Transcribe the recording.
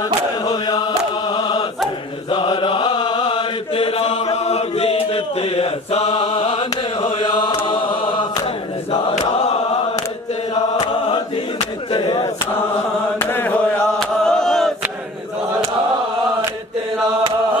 होया। सैन ज़हरा तेरा दीन ते एहसान होया। सैन ज़हरा तेरा दीन ते एहसान होया। सैन ज़हरा तेरा।